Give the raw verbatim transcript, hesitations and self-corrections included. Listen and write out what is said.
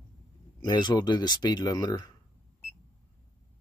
May as well do the speed limiter.